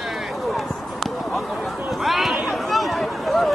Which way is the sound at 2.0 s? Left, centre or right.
Centre.